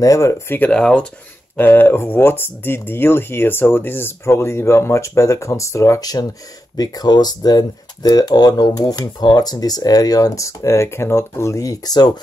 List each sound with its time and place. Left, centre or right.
0.0 s speech: left
0.7 s speech: centre
1.6 s speech: left